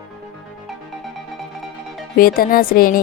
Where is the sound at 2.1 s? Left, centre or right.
Centre.